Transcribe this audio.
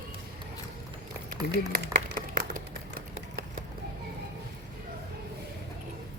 Hindi.